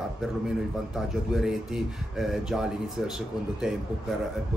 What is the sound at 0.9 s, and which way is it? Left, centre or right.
Speech, centre.